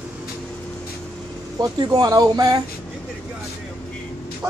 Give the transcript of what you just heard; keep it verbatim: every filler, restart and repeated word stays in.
Fuck you going, old man? Give me the goddamn key.